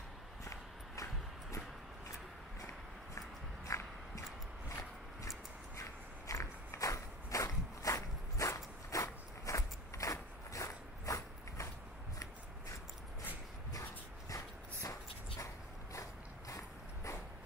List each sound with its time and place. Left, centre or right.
3.6 s biting: left
4.6 s a sound: left
14.3 s dog: left